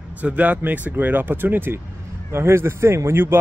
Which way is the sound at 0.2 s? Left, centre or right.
Right.